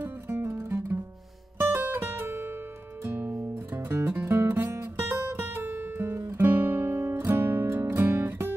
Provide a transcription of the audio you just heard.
(no speech)